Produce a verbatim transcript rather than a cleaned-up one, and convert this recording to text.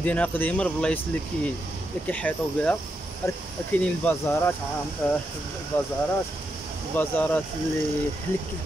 مدينة قديمة، البلايص اللي كي اللي كيحيطوا بها. كاينين البازارات، عام آه، البازارات البازارات اللي اللي.